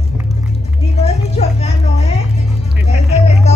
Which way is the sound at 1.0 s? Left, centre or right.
Centre.